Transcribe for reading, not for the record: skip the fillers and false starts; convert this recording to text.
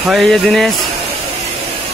और ये दिनेश।